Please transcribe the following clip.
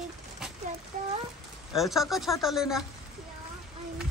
Elsa का छाता लेना।